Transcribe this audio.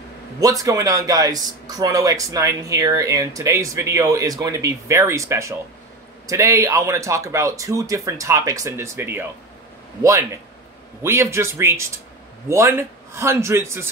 What's going on, guys? ChronoX9 here, and today's video is going to be very special. Today, I want to talk about two different topics in this video. One, we have just reached 100 subscribers.